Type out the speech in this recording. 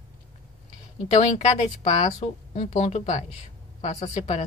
Então, em cada espaço, um ponto baixo. Faço a separação.